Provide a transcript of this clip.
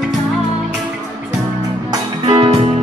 (no speech)